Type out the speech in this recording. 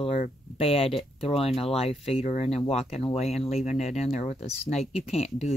Are bad at throwing a live feeder and then walking away and leaving it in there with a snake. You can't do